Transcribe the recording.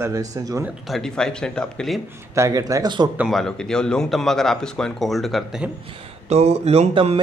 Resistance zone है, तो 35 Saint आपके लिए टारगेट रहेगा शॉर्ट टर्म वालों के लिए। और लॉन्ग टर्म में अगर आप इस कॉइन को होल्ड करते हैं तो लॉन्ग टर्म में।